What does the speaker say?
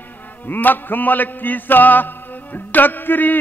मखमल की सा डकरी।